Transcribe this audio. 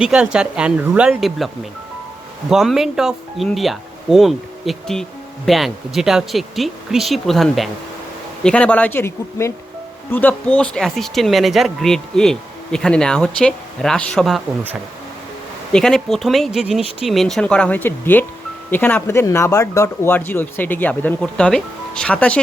Agriculture and Rural Development, Government of India owned একটি bank, যেটা হচ্ছে একটি কৃষি প্রধান ব্যাংক। এখানে বলা হয়েছে recruitment to the post assistant manager grade A, এখানে নেওয়া হচ্ছে রাজসভা অনুসারে। এখানে প্রথমেই যে জিনিসটি মেনশন করা হয়েছে ডেট, এখানে আপনাদের nabard.org ওয়েবসাইটে গিয়ে আবেদন করতে হবে 27শে।